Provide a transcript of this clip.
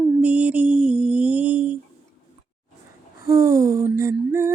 ತುಂಬಿರಿ. ಓ ನನ್ನ.